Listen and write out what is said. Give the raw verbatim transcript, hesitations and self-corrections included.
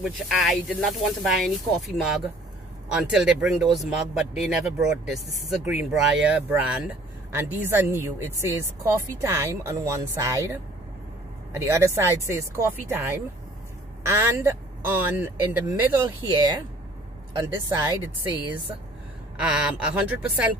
Which I did not want to buy any coffee mug until they bring those mug, but they never brought this. This is a Greenbrier brand, and these are new. It says coffee time on one side, and the other side says coffee time. And on in the middle here, on this side, it says um, one hundred percent.